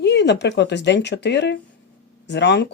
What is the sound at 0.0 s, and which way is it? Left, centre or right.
Speech, left.